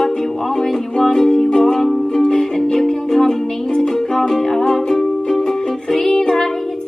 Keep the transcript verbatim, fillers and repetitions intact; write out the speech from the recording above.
What you want when you want if you want. And you can call me names if you call me up. Three nights.